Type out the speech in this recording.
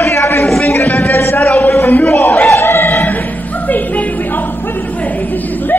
I've been thinking about that sad old way from New Orleans. I think maybe we ought to put it away. She's